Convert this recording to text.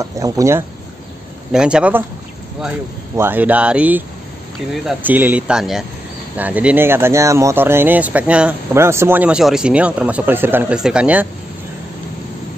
Yang punya dengan siapa, Bang? Wahyu. Wahyu dari Cililitan. Cililitan ya. Nah, jadi ini katanya motornya ini speknya kebetulan semuanya masih orisinil, termasuk kelistrikan-kelistrikannya.